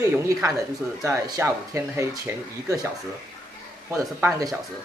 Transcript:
最容易看的就是在下午天黑前1个小时，或者是半个小时。